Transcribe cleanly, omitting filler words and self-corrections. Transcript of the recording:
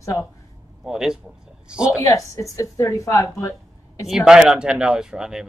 So. Well, it is worth it. Well, yes, it's $35, but it's You buy it on $10 for on Amazon.